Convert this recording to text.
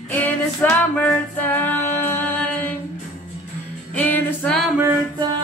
In the summertime. In the summertime.